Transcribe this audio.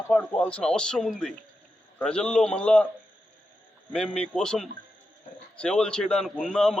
కాపాడుకోవాల్సిన అవసరం ఉంది. ప్రజల్లో మళ్ళా మేము మీకోసం సేవలు చేయడానికి ఉన్నాం.